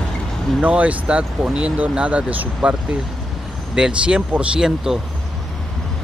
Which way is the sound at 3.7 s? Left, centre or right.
Centre.